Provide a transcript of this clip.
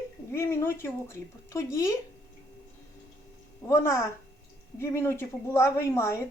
2 минути в укріп. Тоді вона 2 минути побула, виймаєте.